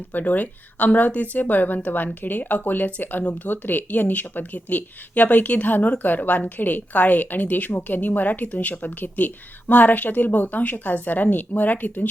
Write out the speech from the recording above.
पडोळे, अमरावतीचे बळवंत वानखेडे, अकोल्याचे अनुप धोत्रे यांनी शपथ घेतली. यापैकी धानोरकर, वानखेडे, काळे आणि देशमुख यांनी मराठीतून शपथ घेतली. महाराष्ट्रातील बहुतांश खासदारांनी मराठीतून.